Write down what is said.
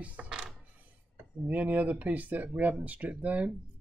And the only other piece that we haven't stripped down